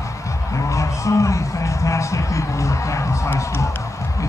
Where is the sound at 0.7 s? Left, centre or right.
Left.